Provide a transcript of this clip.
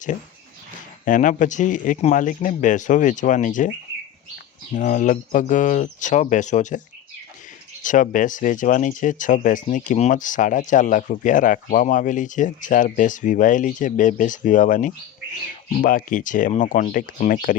છે. એના પછી એક માલિકને ભેંસો વેચવાની છે. લગભગ 6 ભેંસો છે. 6 ભેંસ વેચવાની છે. 6 ભેંસની કિંમત 4.5 લાખ રૂપિયા રાખવામાં આવેલી છે. 4 ભેંસ વિવાયેલી છે, 2 ભેંસ વિવાહવાની બાકી છે. એમનો કોન્ટેક્ટ તમે કરી.